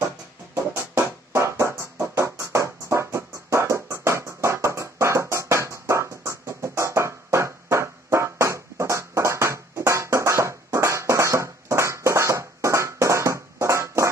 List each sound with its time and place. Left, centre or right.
0.9 s music: right